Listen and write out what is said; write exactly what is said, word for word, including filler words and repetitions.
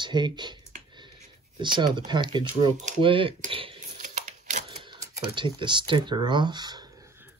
Take this out of the package real quick. Or take the sticker off.